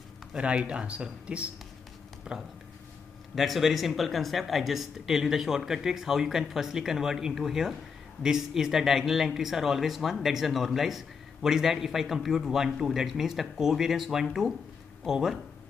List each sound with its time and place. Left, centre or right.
0.4 s speech: centre